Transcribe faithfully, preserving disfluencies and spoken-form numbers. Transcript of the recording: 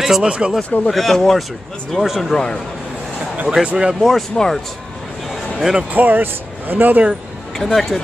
So let's go. Let's go look at the washing, the washer and dryer. Okay, so we got more smarts, and of course another connected.